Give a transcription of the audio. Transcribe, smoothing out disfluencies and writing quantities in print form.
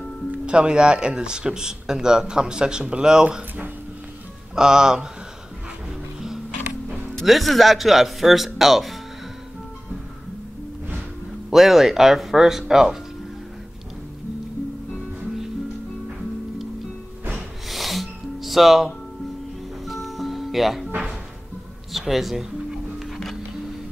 Tell me that in the description, in the comment section below. This is actually our first elf. Literally, our first elf. So, yeah, it's crazy.